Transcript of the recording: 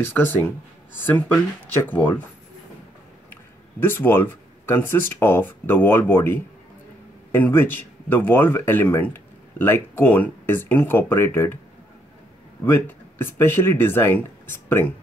Discussing simple check valve. This valve consists of the valve body in which the valve element like cone is incorporated with specially designed spring.